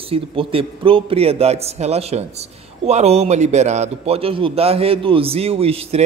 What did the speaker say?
Por ter propriedades relaxantes. O aroma liberado pode ajudar a reduzir o estresse.